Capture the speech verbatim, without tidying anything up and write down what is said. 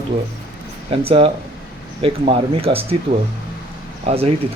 त्यांचा एक मार्मिक अस्तित्व आजही तितकं.